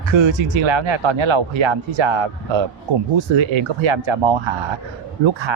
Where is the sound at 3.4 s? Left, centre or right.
Right.